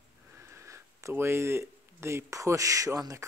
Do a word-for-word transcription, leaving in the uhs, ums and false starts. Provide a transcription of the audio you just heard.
The way that they push on the